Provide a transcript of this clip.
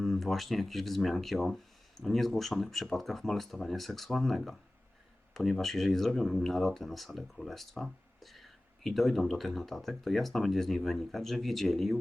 Właśnie jakieś wzmianki o niezgłoszonych przypadkach molestowania seksualnego. Ponieważ jeżeli zrobią im naloty na salę królestwa i dojdą do tych notatek, to jasno będzie z nich wynikać, że wiedzieli i